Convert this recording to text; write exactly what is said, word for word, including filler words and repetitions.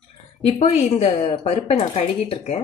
இப்போ இந்த பருப்பை நான் கழுகிட்டு இருக்கேன்.